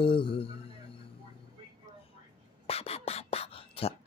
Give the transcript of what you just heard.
To